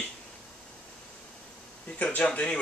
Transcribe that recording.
He could have jumped anywhere.